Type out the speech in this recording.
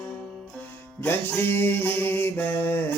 Gençliğime.